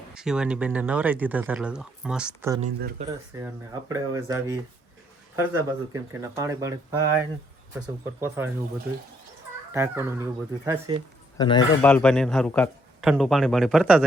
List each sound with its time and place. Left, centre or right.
0.1 s speech: centre
2.6 s speech: right
3.1 s speech: centre
5.5 s speech: centre
9.7 s speech: centre
11.3 s speech: centre
11.9 s speech: centre